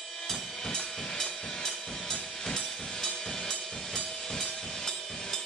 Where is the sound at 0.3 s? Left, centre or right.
Centre.